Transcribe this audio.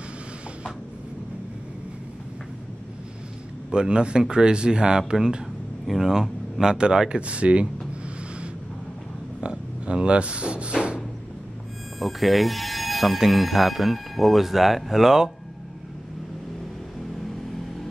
But nothing crazy happened, you know, not that I could see. Unless, okay, something happened. What was that? Hello?